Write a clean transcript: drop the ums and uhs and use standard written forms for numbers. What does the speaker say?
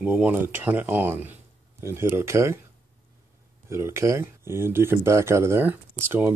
We'll want to turn it on and hit OK. Hit OK, and you can back out of there. Let's go on.